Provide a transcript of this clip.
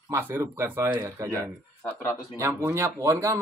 Mas Heru, bukan saya ya harganya ini. 150. Yang punya pohon kan.